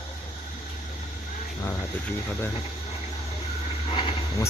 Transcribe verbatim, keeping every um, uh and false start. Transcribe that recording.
อ่าดูพี่เขาด้วยครับ ผม